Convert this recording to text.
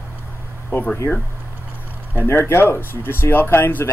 Over here. And there it goes. You just see all kinds of